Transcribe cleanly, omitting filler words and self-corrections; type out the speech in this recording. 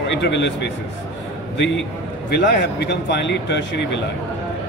Intervillous spaces. The villi have become finally tertiary villi.